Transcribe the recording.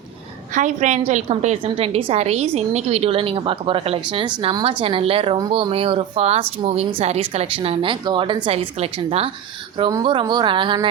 Hi friends, welcome to SM Trendy Sarees. இன்றைக்கி வீடியோவில் நீங்கள் பார்க்க போகிற கலெக்ஷன்ஸ் நம்ம சேனலில் ரொம்பவுமே ஒரு fast moving saris கலெக்ஷனான garden saris collection தான். ரொம்ப ரொம்ப ஒரு அழகான.